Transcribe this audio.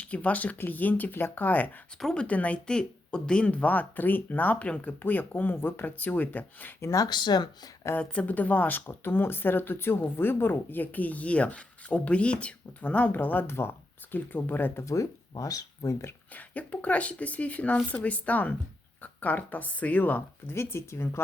Ваших клієнтів лякає. Спробуйте знайти один, два, три напрямки, по якому ви працюєте. Інакше це буде важко. Тому серед цього вибору, який є, оберіть, от вона обрала два. Скільки оберете ви, ваш вибір. Як покращити свій фінансовий стан? Карта сила. Подивіться, який він класний.